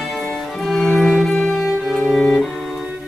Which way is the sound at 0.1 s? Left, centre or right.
Centre.